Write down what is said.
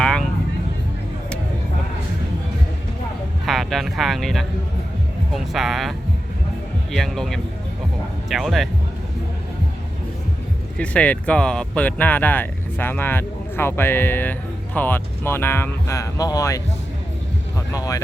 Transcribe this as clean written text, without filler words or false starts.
าง ถาดด้านข้างนี่นะ องศา เอียงลงอย่างโอ้โห แจ๋วเลย พิเศษก็เปิดหน้าได้ สามารถเข้าไป ถอดหม้อน้ำหม้อออย ถอดหม้อออย